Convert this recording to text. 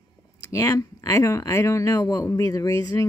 Yeah, I don't know what would be the reasoning.